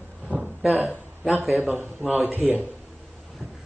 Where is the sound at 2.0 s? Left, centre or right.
Right.